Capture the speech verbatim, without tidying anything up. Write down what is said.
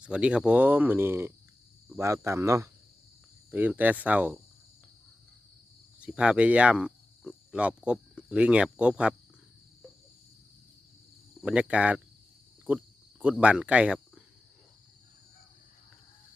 สวัสดีครับผมมื้อนี้ บ่าวต่ำเนาะ ตื่นแต่เช้า สิพาไปย่าม รอบกบหรือแงบกบครับ บรรยากาศ กุดกุดบันใกล้ครับ